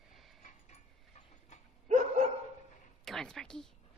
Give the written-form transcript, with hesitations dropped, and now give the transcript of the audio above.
Go on, Sparky.